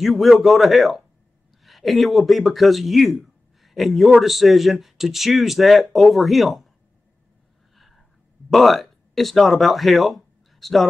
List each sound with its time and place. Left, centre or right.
0.0 s speech: centre
7.7 s a sound: centre
8.5 s speech: centre